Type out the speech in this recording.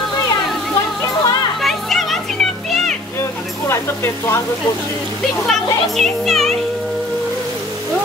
对呀，王建华，等一下，我要去那边。过来这边抓个过去。你把我去。